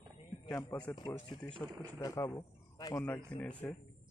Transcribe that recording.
ক্যাম্পাসের পরিস্থিতি সব কিছু দেখাবো অন্য একদিন এসে।